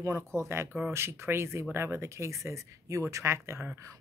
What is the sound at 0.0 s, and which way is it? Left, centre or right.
Speech, right.